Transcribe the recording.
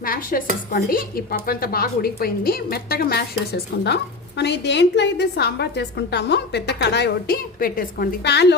Mash చేసేసుకోండి. ఈ పప్పు అంతా బాగా ఉడికిపోయింది. మెత్తగా మ్యాష్ చేసేసుకుందాం. మనం దేంట్లో అయితే సాంబార్ చేసుకుంటామో పెద్ద కడాయి ఒకటి పెట్టేసుకోండి. ప్యాన్లో.